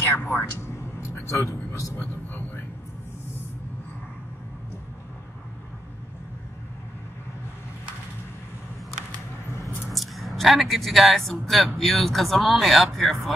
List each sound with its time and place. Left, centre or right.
0.1 s speech: left
0.7 s a sound: left
2.0 s vehicle: left
9.9 s speech: centre